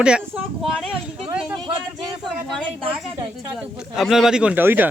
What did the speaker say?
সব ঘরে ওইদিকে ভেঙে গেছে, সব ঘরে দাগ আছে। আপনার বাড়ি কোনটা? ওইটা?